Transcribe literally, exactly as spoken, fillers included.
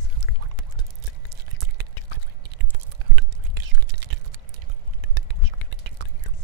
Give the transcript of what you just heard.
One more thing. I think I might need to pull out my strategically.